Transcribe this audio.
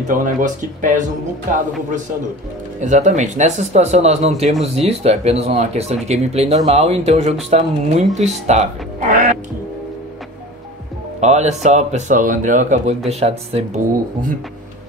Então é um negócio que pesa um bocado pro processador. Exatamente. Nessa situação nós não temos isto, é apenas uma questão de gameplay normal, então o jogo está muito estável. Olha só, pessoal, o André acabou de deixar de ser burro.